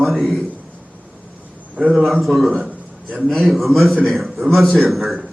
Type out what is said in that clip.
மாதிரி எழுதலாம்னு சொல்லுவேன். என்னை விமர்சியுங்கள்.